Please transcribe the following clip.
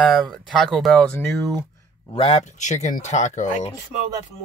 Have Taco Bell's new wrapped chicken taco. I can smell that from